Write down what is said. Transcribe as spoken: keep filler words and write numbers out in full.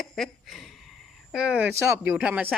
เออ ชอบอยู่ธรรมชาติ